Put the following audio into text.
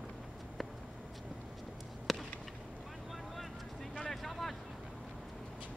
Single है, शाबाश।